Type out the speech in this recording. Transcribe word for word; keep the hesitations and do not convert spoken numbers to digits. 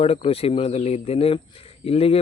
ಕೃಷಿ ಮೇಳದಲ್ಲಿ ಇದ್ದೇನೆ. ಇಲ್ಲಿಗೆ.